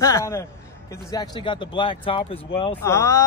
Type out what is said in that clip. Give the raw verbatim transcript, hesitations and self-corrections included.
Kinda, because it's actually got the black top as well. So.